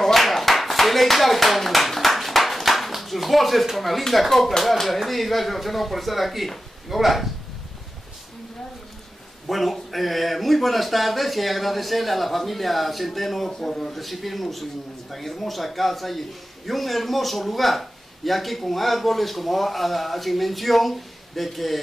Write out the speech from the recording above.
Van a deleitar con sus voces, con la linda copla. Gracias, Edith, gracias, Marcelo, por estar aquí. Blas. Bueno, muy buenas tardes y agradecerle a la familia Centeno por recibirnos en tan hermosa casa y un hermoso lugar. Y aquí con árboles, como hacen mención de que